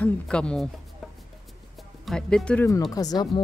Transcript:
なんかもう、はい、ベッドルームの数はも